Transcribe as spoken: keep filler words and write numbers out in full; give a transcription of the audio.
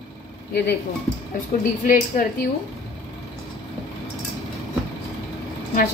ये देखो, इसको डिफ्लेट करती हूँ।